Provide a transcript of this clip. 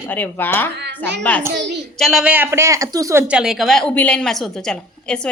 અરે વાહ, શાબાશ. ચલો, હવે આપણે તું શોધ. ચાલો, એક હવે ઊભી લાઈનમાં શોધો. ચલો.